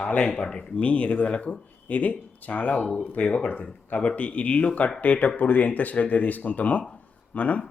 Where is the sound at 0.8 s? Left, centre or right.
Left.